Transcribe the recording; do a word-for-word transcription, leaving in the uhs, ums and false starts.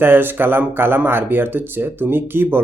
কালাম, কালাম আরবি অর্থ হচ্ছে তুমি কি বল।